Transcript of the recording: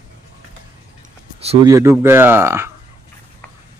सूर्य डूब गया।